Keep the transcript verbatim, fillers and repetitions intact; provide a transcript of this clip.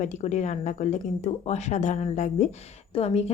বাটি করে রান্না করলে কিন্তু অসাধারণ লাগবে। তো আমি এখানে।